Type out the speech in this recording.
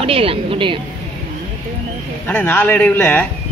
முடியலாம், முடியும். ஆனால் நாளடைவில்.